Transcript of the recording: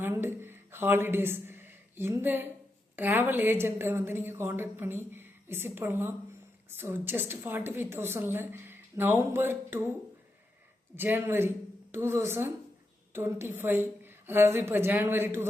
And holidays. இந்த travel ஏஜெண்ட்டை வந்து நீங்கள் காண்டாக்ட் பண்ணி விசிட் பண்ணலாம். So just 45,000இல் November to January 2025, அதாவது இப்போ ஜான்வரி டூ.